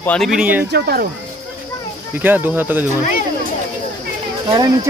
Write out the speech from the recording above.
पानी भी नहीं है। नीचे उतारो। ये क्या 2000 तक जुर्माना। नीचे।